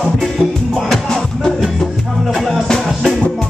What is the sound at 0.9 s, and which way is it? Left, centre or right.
Music, centre.